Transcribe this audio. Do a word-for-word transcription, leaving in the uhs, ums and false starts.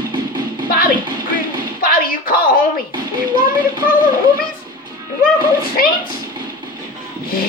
Bobby, Bobby, you call homies. You want me to call the homies? You wanna go Saints?